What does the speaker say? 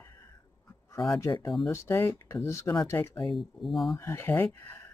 Project on this date, because this is going to take a long, okay.